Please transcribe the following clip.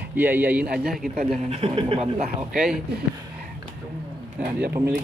Iya iyain aja, kita jangan sampai membantah, oke? Nah, dia pemilik.